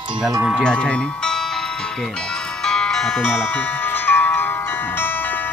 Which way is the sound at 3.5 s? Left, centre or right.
Left.